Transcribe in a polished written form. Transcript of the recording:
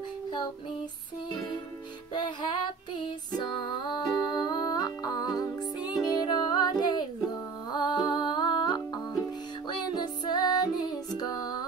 Help me sing the happy song. Sing it all day long. When the sun is gone.